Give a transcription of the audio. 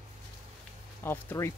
Off 3